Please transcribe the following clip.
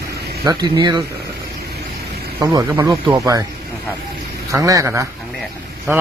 แล้วทีนี้ ตำรวจก็มารวบตัวไป นะครับ ครั้งแรกอะนะ ครั้งแรก